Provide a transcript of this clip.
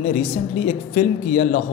ने रिसेंटली एक फ़िल्म की है लाहौर।